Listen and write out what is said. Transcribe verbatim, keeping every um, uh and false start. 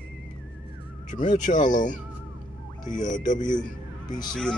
Jermell Charlo, the uh, W B C and